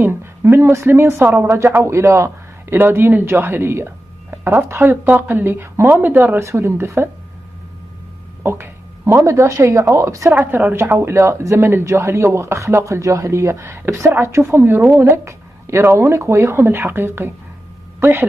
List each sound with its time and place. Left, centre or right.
0.0 s speech: right
6.4 s speech: right
8.4 s speech: right
10.3 s speech: right